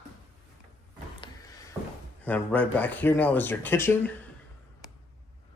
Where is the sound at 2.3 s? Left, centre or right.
Centre.